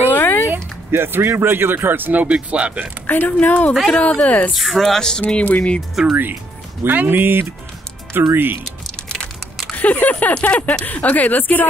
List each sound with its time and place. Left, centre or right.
0.1 s a sound: left
0.5 s speech: right
2.2 s speech: right
3.1 s speech: left
3.9 s speech: left
4.6 s speech: centre
5.2 s speech: left
6.0 s speech: centre
6.8 s speech: right
8.1 s speech: right
8.6 s typing: centre
9.8 s speech: left